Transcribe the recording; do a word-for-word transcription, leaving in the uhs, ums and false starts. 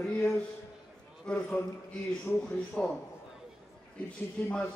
Προς τον Ιησού Χριστό. Η ψυχή μας.